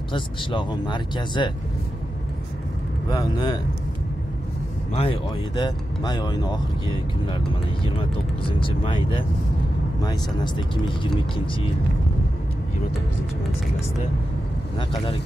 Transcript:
Qiz qishlog'i markazi va uni may oyida, may oyining oxirgi kunlarida, mana 29-mayda, may sanasida, 2022-yil 29-may sanasida naqadar.